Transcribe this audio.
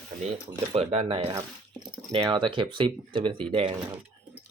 อันนี้ผมจะเปิดด้านในนะครับ แนวตะเข็บซิปจะเป็นสีแดงนะครับ